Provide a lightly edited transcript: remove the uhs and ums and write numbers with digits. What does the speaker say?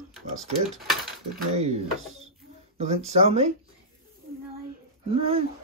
That's good. Good news. Nothing to tell me? No. No.